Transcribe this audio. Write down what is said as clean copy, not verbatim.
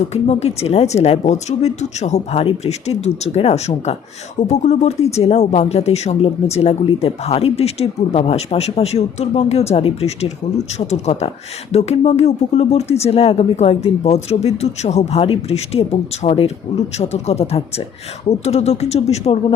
দক্ষিণবঙ্গের জেলায় জেলায় বজ্রবিদ্যুৎ সহ ভারী বৃষ্টির দুর্যোগের আশঙ্কা। উপকূলবর্তী জেলা ও বাংলাদেশ সংলগ্ন জেলাগুলিতে ভারী বৃষ্টির পূর্বাভাস। পাশাপাশি উত্তরবঙ্গেও জারি বৃষ্টির হলুদ সতর্কতা। দক্ষিণবঙ্গে উপকূলবর্তী জেলায় আগামী কয়েকদিন বজ্রবিদ্যুৎ সহ ভারী বৃষ্টি এবং ঝড়ের হলুদ সতর্কতা থাকছে। উত্তর ও দক্ষিণ 24 পরগনা।